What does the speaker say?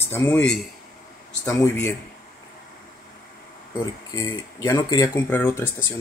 Está muy bien, porque ya no quería comprar otra estación.